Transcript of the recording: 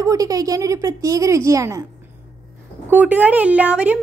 കൂട്ടി കഴിക്കാൻ ഒരു പ്രത്യേക രുചിയാണ്. കൂട്ടുകാരെല്ലാവരും.